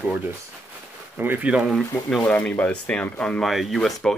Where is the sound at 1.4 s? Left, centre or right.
Centre.